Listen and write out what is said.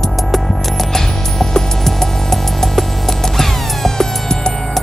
(no speech)